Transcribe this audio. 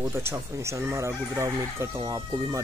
बहुत अच्छा फंक्शन हमारा गुजरा। उम्मीद करता हूँ आपको भी हमारे।